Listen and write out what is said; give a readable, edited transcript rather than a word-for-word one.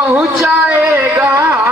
पहुंचाएगा।